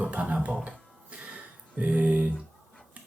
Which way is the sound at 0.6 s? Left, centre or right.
Right.